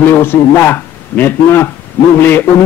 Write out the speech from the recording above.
Vle au Sénat, maintenant, nou vle au.